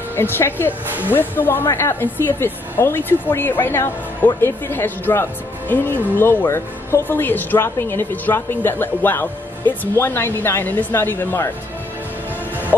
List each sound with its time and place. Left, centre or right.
0.1 s speech: left